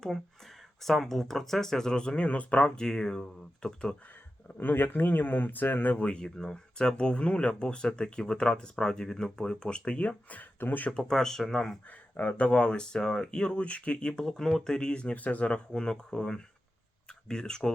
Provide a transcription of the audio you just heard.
Сам був процес, я зрозумів, ну справді, тобто, ну, як мінімум, це невигідно. Це або в нуль, або все-таки витрати справді від Нової пошти є. Тому що, по-перше, нам давалися і ручки, і блокноти різні, все за рахунок школи.